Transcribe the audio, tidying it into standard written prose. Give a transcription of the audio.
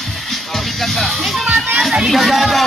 Aligaga. Aligaga daw.